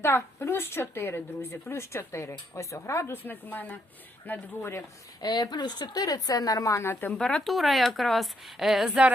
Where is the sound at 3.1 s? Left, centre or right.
Left.